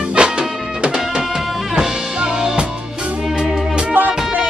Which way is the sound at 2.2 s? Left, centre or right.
Centre.